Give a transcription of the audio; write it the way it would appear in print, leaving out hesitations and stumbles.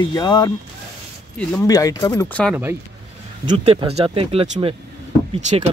यार ये लंबी हाइट का भी नुकसान है भाई, जूते फंस जाते हैं क्लच में, पीछे।